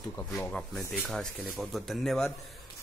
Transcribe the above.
का ब्लॉग आपने देखा, इसके लिए बहुत बहुत धन्यवाद।